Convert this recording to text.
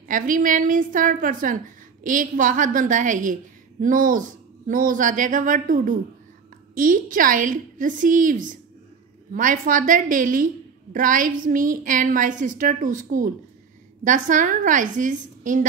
Every man means third person, एक वाहद बंदा है ये। Knows, knows आ जाएगा word to do. Each child receives. My father daily drives me and my sister to school. The sun rises in the